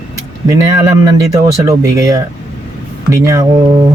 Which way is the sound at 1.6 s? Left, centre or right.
Centre.